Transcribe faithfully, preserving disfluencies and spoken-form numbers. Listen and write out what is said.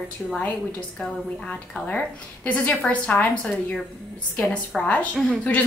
Too light, we just go and we add color. This is your first time, so your skin is fresh. Mm-hmm. So we just